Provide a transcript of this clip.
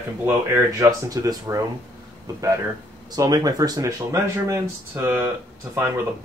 I can blow air just into this room, the better. So I'll make my first initial measurements to find where the